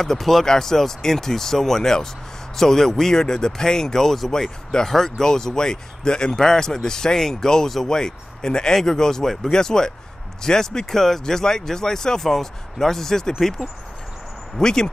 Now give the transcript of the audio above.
To plug ourselves into someone else so that the pain goes away, the hurt goes away, the embarrassment, the shame goes away, and the anger goes away. But guess what? Just like cell phones, narcissistic people, we can